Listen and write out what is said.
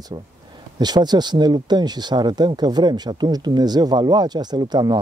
Deci, fraților, să ne luptăm și să arătăm că vrem și atunci Dumnezeu va lua această luptă noastră.